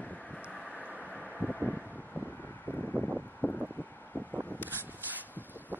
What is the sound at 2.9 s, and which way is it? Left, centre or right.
Wind, centre.